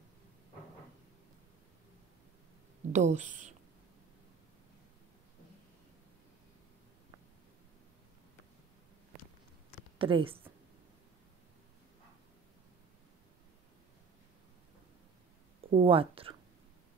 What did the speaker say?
2, 3, 4.